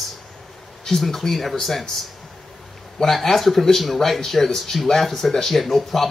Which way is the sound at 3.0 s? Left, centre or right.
Centre.